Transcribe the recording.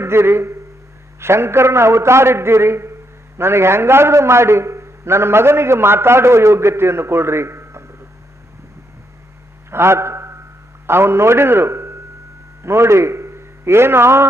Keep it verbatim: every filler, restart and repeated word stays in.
ಇದ್ದೀರಿ, ಶಂಕರನ ಅವತಾರ ಇದ್ದೀರಿ, ನನಗೆ ಹೆಂಗಾದ್ರೂ ಮಾಡಿ ನನ್ನ ಮಗನಿಗೆ ಮಾತಾಡುವ ಯೋಗ್ಯತೆಯನ್ನು ಕೊಡ್ರಿ ಅಂದರು. ಆತು. ಅವನು ನೋಡಿದ್ರು, ನೋಡಿ ಏನೋ.